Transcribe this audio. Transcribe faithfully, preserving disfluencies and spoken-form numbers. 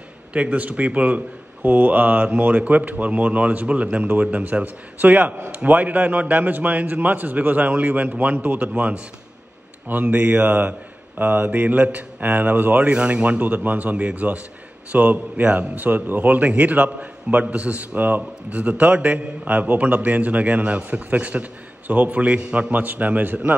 Take this to people who are more equipped or more knowledgeable, let them do it themselves. So yeah, why did I not damage my engine much is because I only went one tooth at once on the, uh, uh, the inlet, and I was already running one tooth at once on the exhaust. So yeah, so the whole thing heated up, but this is, uh, this is the third day. I've opened up the engine again and I've fi- fixed it. So hopefully not much damage. No,